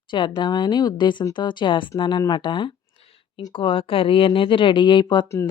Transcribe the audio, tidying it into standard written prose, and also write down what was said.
చేద్దామని ఉద్దేశంతో చేస్తున్నాను అనమాట. ఇంకో కర్రీ అనేది రెడీ అయిపోతుంది.